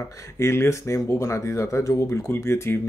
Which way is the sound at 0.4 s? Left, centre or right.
Left.